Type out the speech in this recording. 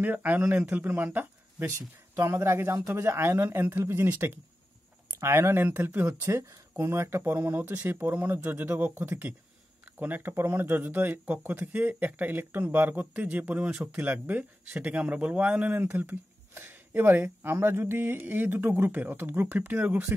আয়নন এনথ্যালপির মানটা বেশি। তো আমাদের আগে জানতে হবে যে আয়নন এনথ্যালপি জিনিসটা কি। আয়নন এনথ্যালপি হচ্ছে কোনো একটা পরমাণু হচ্ছে সেই পরমাণুর যোজ্যতা কক্ষ থেকে, কোনো একটা পরমাণু যোজ্যতা কক্ষ থেকে একটা ইলেকট্রন বার করতে যে পরিমাণ শক্তি লাগবে সেটাকে আমরা বলবো আয়নন এনথ্যালপি। এবারে আমরা যদি এই দুটো গ্রুপের অর্থাৎ গ্রুপ 15 আর গ্রুপ